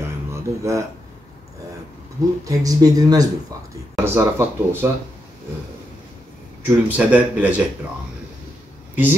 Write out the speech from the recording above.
Yayımladı və bu təkzib edilməz bir fakt idi. Zarafat da olsa gülümsədə biləcək bir amildir. Bizim